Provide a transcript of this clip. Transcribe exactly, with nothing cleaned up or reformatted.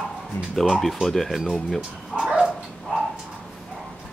Mm. The one before that had no milk.